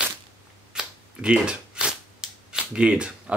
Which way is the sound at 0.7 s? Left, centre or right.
Right.